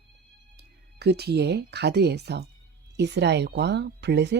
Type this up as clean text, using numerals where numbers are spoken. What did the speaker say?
그 뒤에 가드에서 이스라엘과 블레셋